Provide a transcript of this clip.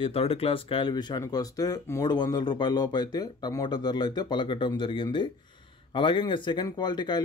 ఈ third class కాయల విషయానికి వస్తే 300 రూపాయల లోపు అయితే టమోటా ధరలు అయితే పలకటం జరిగింది. అలాగే ఇంకా సెకండ్ క్వాలిటీ కాయల.